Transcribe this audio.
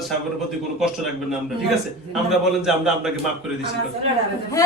সাহেবের প্রতি কোনো কষ্ট রাখবেন না আমরা, ঠিক আছে? আমরা বলেন যে আমরা আপনাকে মাফ করে দিচ্ছি। হ্যাঁ।